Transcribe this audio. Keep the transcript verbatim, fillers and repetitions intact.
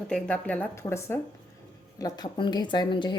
ते एकदा आपल्याला थोडंसं याला थापून घ्यायचं आहे, म्हणजे हे.